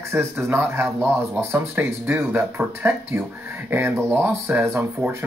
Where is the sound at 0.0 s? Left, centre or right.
Right.